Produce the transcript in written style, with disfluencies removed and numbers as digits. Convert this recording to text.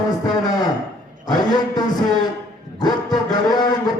సంస్థ అయిన ఐఎన్టీయూసీ గుర్తు గడియారం.